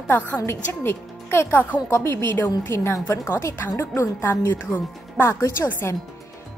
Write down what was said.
Ta khẳng định chắc nịch, kể cả không có Bì Bì Đồng thì nàng vẫn có thể thắng được Đường Tam như thường, bà cứ chờ xem.